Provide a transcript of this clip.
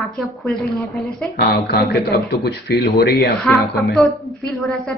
आंखें अब खुल रही हैं पहले से। हाँ, आंखें तो अब तो कुछ फील हो रही है आपकी आंखों में? अब तो फील हो रहा है सर।